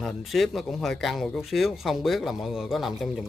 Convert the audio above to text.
Hình ship nó cũng hơi căng một chút xíu, không biết là mọi người có nằm trong vòng.